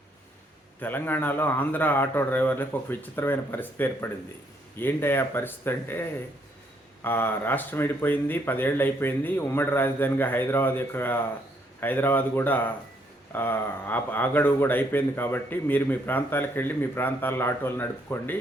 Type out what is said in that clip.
తెలంగాణలో ఆంధ్ర ఆటో డ్రైవర్లకు ఒక విచిత్రమైన పరిస్థితి ఏర్పడింది. ఏంటి ఆ పరిస్థితి అంటే, ఆ రాష్ట్రం విడిపోయింది, 10 ఏళ్ళు అయిపోయింది. ఉమ్మడి రాజధానిగా హైదరాబాద్ కూడా ఆ గడువు కూడా అయిపోయింది. కాబట్టి మీరు మీ ప్రాంతాలకు వెళ్ళి మీ ప్రాంతాల్లో ఆటోలు నడుపుకోండి.